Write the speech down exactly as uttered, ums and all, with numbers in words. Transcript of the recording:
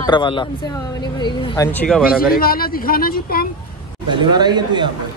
वाला हमसे हवा नहीं भरी। अंशी का भरा करे। वाला दिखाना जी पंप। पहली बार आई है तू यहाँ पे?